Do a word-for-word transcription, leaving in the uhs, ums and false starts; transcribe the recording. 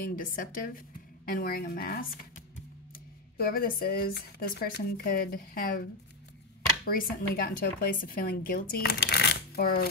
Being deceptive and wearing a mask. Whoever this is, this person could have recently gotten to a place of feeling guilty or